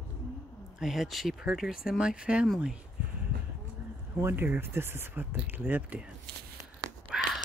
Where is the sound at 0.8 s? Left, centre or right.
Centre.